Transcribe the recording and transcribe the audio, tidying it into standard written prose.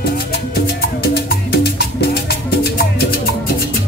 (no speech)